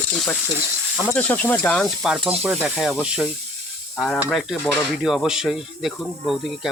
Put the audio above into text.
দেখতেই পাচ্ছেন আমাদের সবসময় ডান্স পারফর্ম করে দেখায় অবশ্যই। আর আমরা একটা বড় ভিডিও অবশ্যই দেখুন বৌদিকে।